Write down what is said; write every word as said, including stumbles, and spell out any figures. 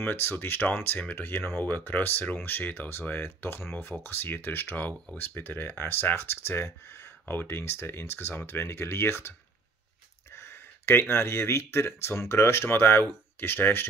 Zur Distanz haben wir hier nochmal einen grösseren Unterschied, also äh, doch nochmal fokussierteren Strahl als bei der R sechzig C, allerdings dann insgesamt weniger Licht. Geht dann hier weiter zum grössten Modell, die stärkste.